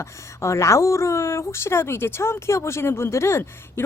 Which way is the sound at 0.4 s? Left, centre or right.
Left.